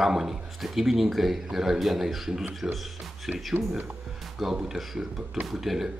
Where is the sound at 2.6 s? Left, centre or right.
Right.